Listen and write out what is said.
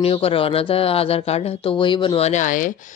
करवाना था आधार कार्ड, तो वही बनवाने आए हैं।